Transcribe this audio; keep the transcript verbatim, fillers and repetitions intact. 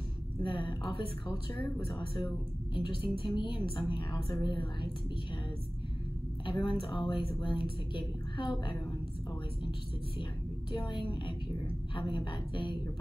The office culture was also interesting to me and something I also really liked because everyone's always willing to give you help. Everyone's always interested to see how you're doing. If you're having a bad day, your